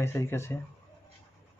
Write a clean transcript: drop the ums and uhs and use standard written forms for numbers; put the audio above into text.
इस तरीके से।